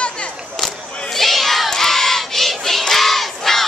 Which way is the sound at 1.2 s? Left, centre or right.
Centre.